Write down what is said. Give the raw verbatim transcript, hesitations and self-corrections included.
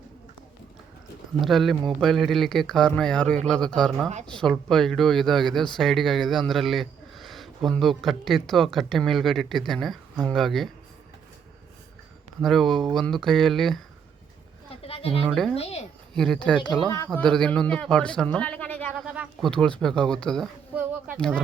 ಅಂದರೆ ಅಲ್ಲಿ ಮೊಬೈಲ್ ಹಿಡಿಲಿಕ್ಕೆ ಕಾರಣ ಯಾರೂ ಇಲ್ಲದ ಕಾರಣ ಸ್ವಲ್ಪ ವಿಡಿಯೋ ಇದಾಗಿದೆ, ಸೈಡಿಗಾಗಿದೆ. ಅಂದರೆ ಅಲ್ಲಿ ಒಂದು ಕಟ್ಟಿತ್ತು, ಆ ಕಟ್ಟೆ ಮೇಲ್ಗಡೆ ಇಟ್ಟಿದ್ದೇನೆ. ಹಾಗಾಗಿ ಅಂದರೆ ಒಂದು ಕೈಯಲ್ಲಿ ಈಗ ನೋಡಿ ಈ ರೀತಿ ಆಯ್ತಲ್ಲ, ಅದರದ್ದು ಇನ್ನೊಂದು ಪಾರ್ಟ್ಸನ್ನು ಕೂತ್ಕೊಳಿಸ್ಬೇಕಾಗುತ್ತದೆ. ಅದರ.